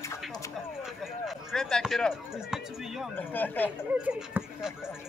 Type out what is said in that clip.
Cramp that kid up. It's good to be young.